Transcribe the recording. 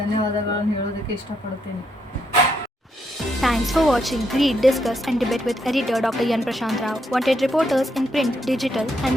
ಧನ್ಯವಾದಗಳನ್ನು ಹೇಳೋದಕ್ಕೆ ಇಷ್ಟಪಡುತ್ತೇನೆ. Thanks for watching. Read, discuss, and debate with editor Dr. Yan Prashant Rao. Wanted reporters in print, digital, and